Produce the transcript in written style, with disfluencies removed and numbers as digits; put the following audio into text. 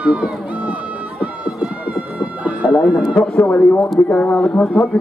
Elaine, I'm not sure whether you want to be going around the cross-country.